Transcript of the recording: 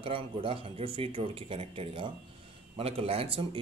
కూడా 100 ఫీట్ రోడ్కి కనెక్టెడ్గా మనకు ల్యాండ్సమ్.